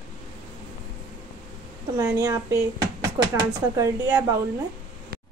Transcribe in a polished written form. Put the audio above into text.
तो मैंने यहाँ पे इसको ट्रांसफ़र कर लिया है बाउल में।